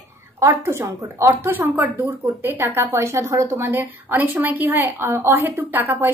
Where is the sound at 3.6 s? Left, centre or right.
Right.